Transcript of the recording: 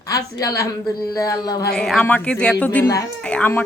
আছি আলহামদুলিল্লাহ, আল্লাহ ভালো। আমাকে যে এতদিন আমাকে।